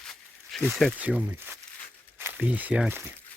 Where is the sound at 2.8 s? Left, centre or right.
Right.